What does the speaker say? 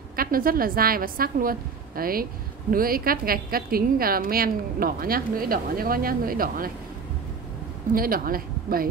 Cắt nó rất là dai và sắc luôn. Đấy, lưỡi cắt gạch cắt kính men đỏ nhá, lưỡi đỏ nha các bác nhá, lưỡi đỏ này. Lưỡi đỏ này, 7.